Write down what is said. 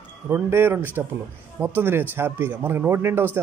రెండే రెండు స్టెప్పులు మొత్తం తినేయచ్చు హ్యాపీగా. మనకు నోటి నిండా వస్తే.